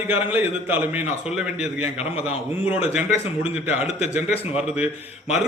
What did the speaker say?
அதிகாரங்களே எதிர்த்தாலுமே நான் சொல்ல வேண்டியது என் கடமை தான். உங்களோட ஜென்ரேஷன் முடிஞ்சிட்டு அடுத்த ஜென்ரேஷன் வர்றது.